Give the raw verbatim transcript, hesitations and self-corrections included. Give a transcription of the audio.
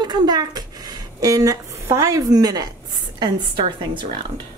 I'll come back in five minutes and stir things around.